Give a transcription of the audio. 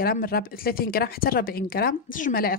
غرام، 30 غرام حتى 40 غرام، زوج ملاعق.